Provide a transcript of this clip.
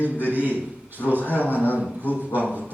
들이 주로 사용하는 그 구간부터.